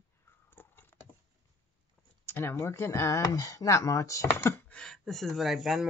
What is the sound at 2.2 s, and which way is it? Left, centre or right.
Speech, left.